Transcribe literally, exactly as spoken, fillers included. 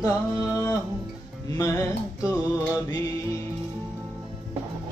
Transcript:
हूँ मैं तो अभी।